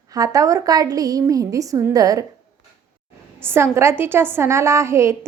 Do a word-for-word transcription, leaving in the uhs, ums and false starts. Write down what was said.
हातावर काढली मेहंदी सुंदर. संक्रांतीच्या सणाला आहे.